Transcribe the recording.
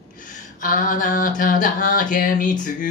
あなただけ見つ。